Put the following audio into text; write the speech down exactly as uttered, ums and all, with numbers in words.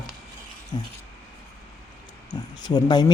ส่วนใบ